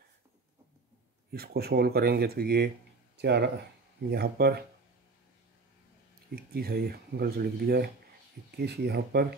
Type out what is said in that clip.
इसको सोल्व करेंगे तो ये 4 यहाँ पर 21 है, ये गलत लिख दिया है, 21 यहाँ पर।